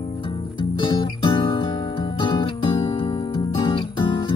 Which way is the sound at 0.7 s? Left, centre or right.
Centre.